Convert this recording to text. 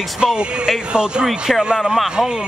64843, Carolina, my home.